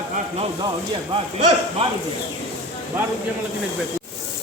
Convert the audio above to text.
8, 9, 10, 11, 12, 13, 12 રૂપિયા, 12 રૂપિયામાં લખીને ભાઈ.